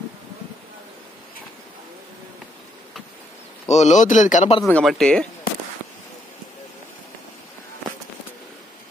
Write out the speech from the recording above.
ఓ లోతు లేదు, కనపడుతుంది కాబట్టి.